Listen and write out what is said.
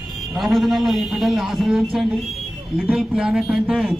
రాబోయే దినాల్లో ఈ బిడ్డల్ని ఆశీర్వదించండి. లిటిల్ ప్లానెట్ అంటే.